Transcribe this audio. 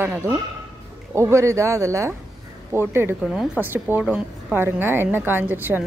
ஆனதும் ஒவ்வொரு இதாக அதில் போட்டு எடுக்கணும். ஃபஸ்ட்டு போடும் பாருங்கள், எண்ணெய் காஞ்சிருச்சான்னு.